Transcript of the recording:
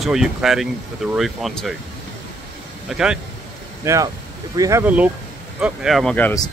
All your cladding for the roof onto. Okay, now if we have a look, oh, how am I going to